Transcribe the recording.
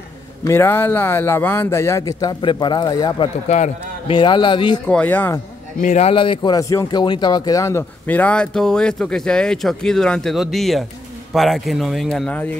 Mirá la banda ya que está preparada ya para tocar. Mirá la disco allá. Mirá la decoración, qué bonita va quedando. Mirá todo esto que se ha hecho aquí durante 2 días para que no venga nadie.